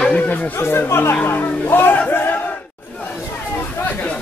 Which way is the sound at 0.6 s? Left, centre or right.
Left.